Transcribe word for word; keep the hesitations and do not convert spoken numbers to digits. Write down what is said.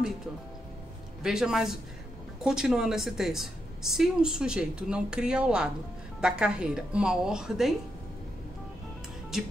Veja mais, continuando esse texto. Se um sujeito não cria ao lado da carreira uma ordem de